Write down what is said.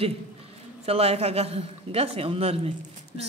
ژےٚ لایق ہا گژھن یِم نٔرمہِ۔